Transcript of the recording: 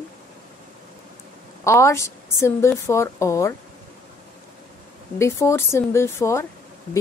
Or symbol for or, before symbol for.